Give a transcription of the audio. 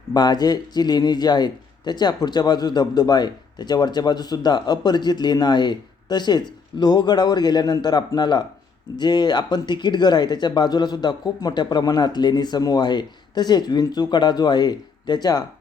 बाजेची लेणी जी आहेत त्याच्या पुढच्या बाजूस धबधबा आहे, त्याच्या वरच्या बाजूसुद्धा अपरिचित लेणं आहे. तसेच लोहगडावर गेल्यानंतर आपणाला जे आपण तिकीट घर आहे त्याच्या बाजूलासुद्धा खूप मोठ्या प्रमाणात लेणी समूह आहे. तसेच विंचूकडा जो आहे त्याच्या.